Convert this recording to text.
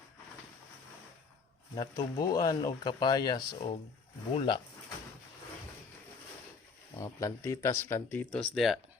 Natubuan og kapayas og bulak. Mga plantitas, plantitos diya.